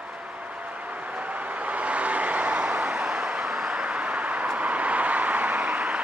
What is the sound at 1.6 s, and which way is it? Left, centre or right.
Vehicle, right.